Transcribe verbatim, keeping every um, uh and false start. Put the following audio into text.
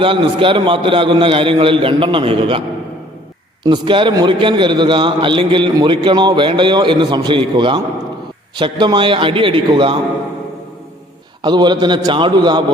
നിസ്കാരം ബാത്തിലാകുന്ന കാര്യങ്ങളിൽ രണ്ടെണ്ണം എഴുതുക. നിസ്കാരം മുറിക്കാൻ കരുതുക, അല്ലെങ്കിൽ മുറിക്കണോ വേണ്ടയോ എന്ന് സംശയിക്കുക, ശക്തമായ അടിയടിക്കുക, അതുപോലെ തന്നെ ചാടുക.